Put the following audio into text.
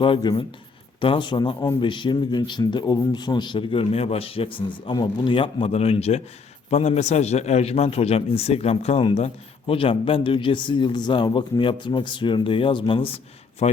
Gömün. Daha sonra 15-20 gün içinde olumlu sonuçları görmeye başlayacaksınız. Ama bunu yapmadan önce bana mesajla Ercüment Hocam Instagram kanalından "Hocam, ben de ücretsiz yıldızname bakımı yaptırmak istiyorum" diye yazmanız faydalı.